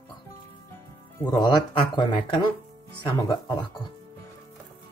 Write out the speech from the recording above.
U rolat, ako je mekano, samo ga ovako.